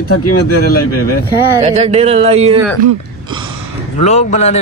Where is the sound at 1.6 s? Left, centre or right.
Right.